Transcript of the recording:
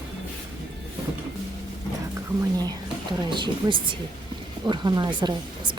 Так, а мені, до речі, ось ці органайзери.